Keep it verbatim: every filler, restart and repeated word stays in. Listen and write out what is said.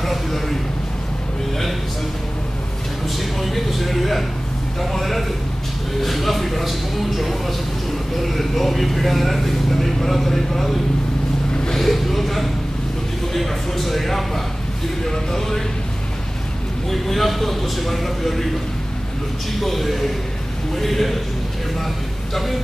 Rápido arriba. Lo ideal es que salten uno. En un sin movimiento sería lo ideal. Si estamos adelante, eh, Sudáfrica lo hace mucho, algunos lo hacen mucho con los levantadores del dos bien pegados adelante, que están ahí parados, están ahí parados y explotan. Los tipos tienen una fuerza de gamba, tienen levantadores muy, muy aptos, entonces van rápido arriba. Los chicos de juveniles es más, también.